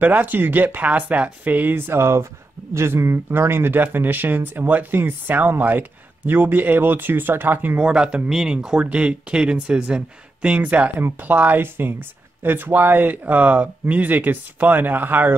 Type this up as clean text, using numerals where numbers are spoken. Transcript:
But after you get past that phase of just learning the definitions and what things sound like, you will be able to start talking more about the meaning, chord cadences, and things that imply things. It's why music is fun at higher